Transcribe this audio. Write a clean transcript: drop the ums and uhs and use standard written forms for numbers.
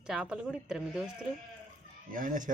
చేపలు కూడా ఇస్తారా మీ దోస్తులు? ఆయన.